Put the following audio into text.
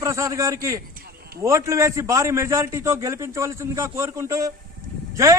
ప్రసాద్ గారికి ఓట్లు వేసి భారీ మెజారిటీతో గెలిపించవలసిందిగా కోరుకుంటూ జై.